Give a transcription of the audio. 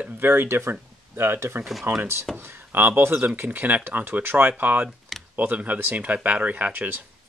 Very different components. Both of them can connect onto a tripod. Both of them have the same type battery hatches.